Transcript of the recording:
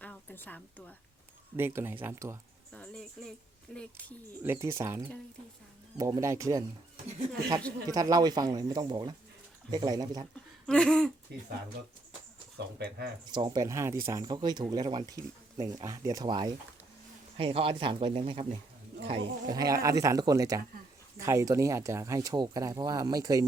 เอาเป็นสามตัว เลขตัวไหนสามตัว ก็เลขที่ เลขที่ศาล เลขที่สาม บอกไม่ได้เคลื่อนพี่ทัศน์เล่าให้ฟังหน่อยไม่ต้องบอกนะเลขอะไรนะพี่ทัศน์ ที่ศาลก็285 285ที่ศาลเขาเคยถูกแล้วรางวัลที่หนึ่งอ่ะเดี๋ยวถวาย ให้เขาอธิษฐานก่อนได้ไหมครับเนี่ยไข่ให้อธิษฐานทุกคนเลยจ้ะไข่ตัวนี้อาจจะให้โชคก็ได้ เพราะว่าไม่เคย